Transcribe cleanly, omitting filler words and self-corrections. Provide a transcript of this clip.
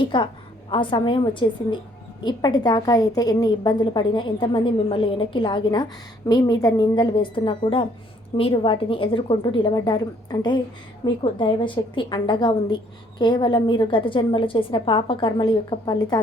ఇక ఆ సమయం వచ్చేసింది. ఇప్పటిదాకా అయితే ఎన్ని ఇబ్బందులు పడినా, ఎంతమంది మిమ్మల్ని వెనక్కి లాగినా, మీ మీద నిందలు వేస్తున్నా కూడా మీరు వాటిని ఎదుర్కొంటూ నిలబడ్డారు. అంటే మీకు దైవశక్తి అండగా ఉంది. కేవలం మీరు గత జన్మలో చేసిన పాప కర్మల యొక్క ఫలితాన్ని.